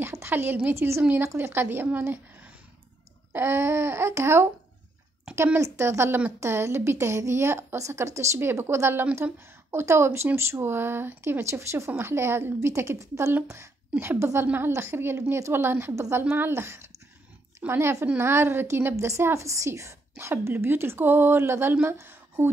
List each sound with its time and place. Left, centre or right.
0.0 s a woman's voice: right